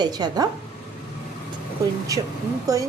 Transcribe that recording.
చేద్దాం. కొంచెం ఇంకొంచెం.